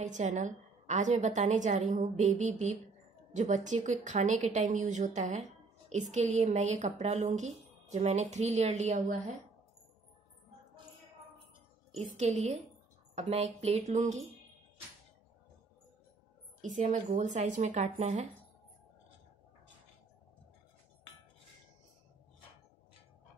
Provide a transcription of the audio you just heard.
Channel. आज मैं बताने जा रही हूँ बेबी बीप, जो बच्चे के खाने के टाइम यूज होता है। इसके लिए मैं ये कपड़ा लूँगी जो मैंने 3 लेयर लिया हुआ है। इसके लिए अब मैं एक प्लेट लूँगी, इसे हमें गोल साइज में काटना है।